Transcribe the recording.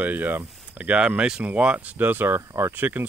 A guy, Mason Watts, does our chickens.